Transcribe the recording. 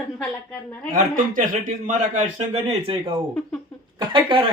मला करणार आहे अरे, तुमच्यासाठीच मला काय संघ न्यायचंय का हो? काय करा?